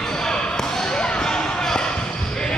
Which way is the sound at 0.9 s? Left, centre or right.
Left.